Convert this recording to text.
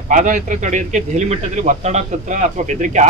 ಪಾದಯಾತ್ರೆ ತಡೆಯೋದಕ್ಕೆ ದೆಹಲಿ ಮಟ್ಟದಲ್ಲಿ ಒತ್ತಡ ತಂತ್ರ ಅಥವಾ ಬೆದರಿಕೆ.